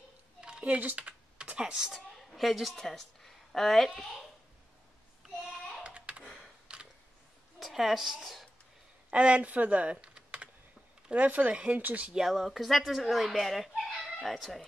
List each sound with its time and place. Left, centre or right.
0.4 s a sound: centre
0.7 s speech: right
0.9 s typing: right
2.1 s a woman's voice: centre
5.9 s computer keyboard: right
6.7 s a sound: centre
7.5 s a woman's voice: centre
9.1 s speech: right
11.1 s speech: right
12.1 s speech: centre
12.4 s speech: centre